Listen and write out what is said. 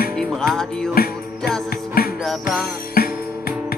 Im Radio, das ist wunderbar.